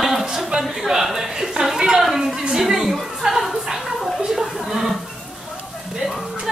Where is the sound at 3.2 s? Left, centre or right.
Centre.